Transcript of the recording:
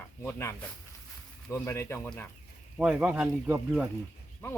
งดน้ำจากโดนไปในเจ้างดน้ำ ไว้บางหันนี่เกือบเดือน